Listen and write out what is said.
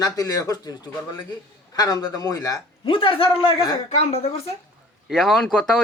নাতিলে হোস্টি নষ্ট করবার লাগি হারামজাদা মহিলা। মুতার সারা লাগে গেছে, কামটা তো করছে। এখন কথা।